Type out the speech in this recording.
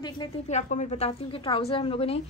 देख लेते हैं, फिर आपको मैं बताती हूँ कि ट्राउज़र हम लोगों ने।